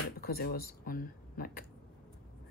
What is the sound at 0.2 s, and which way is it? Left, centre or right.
A woman's voice, left.